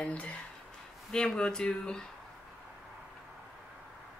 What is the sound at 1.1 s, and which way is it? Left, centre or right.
Speech, centre.